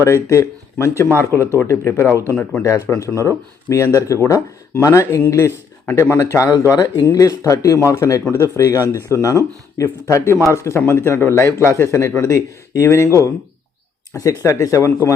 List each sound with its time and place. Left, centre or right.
0.0 s a man's voice: left
2.3 s speech: centre
2.6 s a man's voice: left